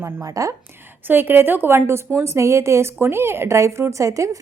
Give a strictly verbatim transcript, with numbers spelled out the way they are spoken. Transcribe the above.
అనమాట. సో ఇక్కడైతే ఒక one two spoons నెయ్యి అయితే వేసుకొని డ్రై ఫ్రూట్స్ అయితే.